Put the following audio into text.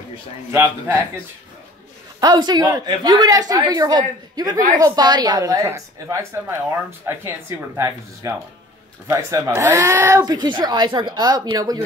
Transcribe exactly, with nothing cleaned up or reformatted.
Drop the package. Oh, so you well, would, you I, would actually bring your whole you would bring your whole body out of the truck. If I extend my arms, I can't see where the package is going. If I extend my legs, oh, because your eyes are oh, you know what you're.